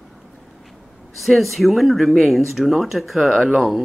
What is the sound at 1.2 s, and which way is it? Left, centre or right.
Speech, centre.